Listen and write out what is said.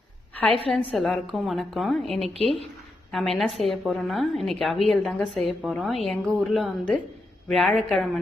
Hi friends, எல்லாருக்கும் வணக்கம். இன்றைக்கி நம்ம என்ன செய்ய போகிறோன்னா, இன்றைக்கி அவியல் தாங்க செய்ய போகிறோம். எங்கள் ஊரில் வந்து வியாழக்கிழமை.